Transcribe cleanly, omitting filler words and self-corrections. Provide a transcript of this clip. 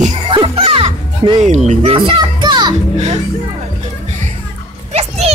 Нелли. Лошадка!